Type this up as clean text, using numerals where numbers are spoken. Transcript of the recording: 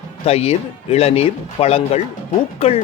தயிர், இளநீர், பழங்கள், பூக்கள்.